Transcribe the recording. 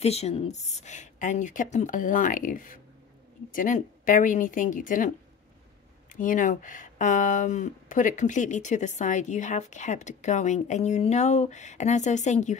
visions and you've kept them alive. You didn't bury anything. You didn't put it completely to the side. You have kept going, and you know, and as I was saying, you